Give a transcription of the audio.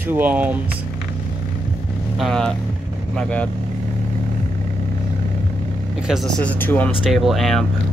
2 ohms. My bad. Because this is a 2 ohm stable amp.